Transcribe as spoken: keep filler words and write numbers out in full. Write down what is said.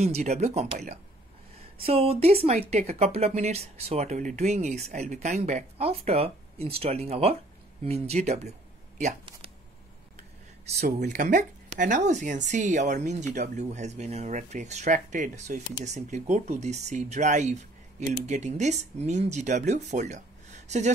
MinGW compiler. So this might take a couple of minutes. So what I will be doing is I'll be coming back after installing our MinGW. Yeah. So welcome back, and now as you can see, our MinGW has been already extracted. So if you just simply go to this C drive, you'll be getting this MinGW folder. So just